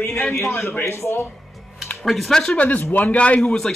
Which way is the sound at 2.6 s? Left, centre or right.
Left.